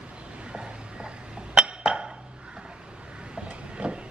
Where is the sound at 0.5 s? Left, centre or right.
Centre.